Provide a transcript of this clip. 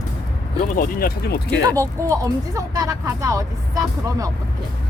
그러면서 어딨냐 찾으면 어떡해. 네가 먹고 엄지손가락 과자 어딨어? 그러면 어떡해?